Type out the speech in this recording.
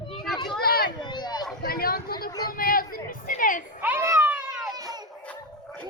Çocuklar, paleontolog olmaya hazır mısınız? Evet.